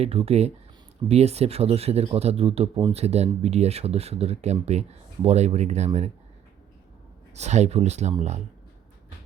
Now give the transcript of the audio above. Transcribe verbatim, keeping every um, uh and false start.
ঢুকে বিএসএফ সদস্যদের কথা দ্রুত পৌঁছে দেন বিডিআর সদস্যদের ক্যাম্পে বড়াইবাড়ি গ্রামের সাইফুল ইসলাম লাল।